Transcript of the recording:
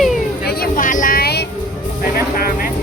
อย่ายิ้มหวานไร ใส่แว่นตาไหม